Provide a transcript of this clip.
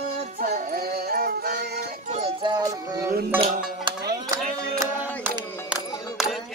मायाको जाल।